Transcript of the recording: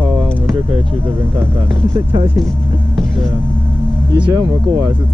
跑完我们就可以去这边看看。超级。对啊，以前我们过来是。